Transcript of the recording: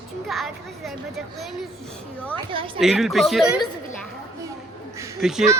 Çünkü arkadaşlar bacaklarınız üşüyor. Arkadaşlar Eylül peki? Kollarınız bile. Peki.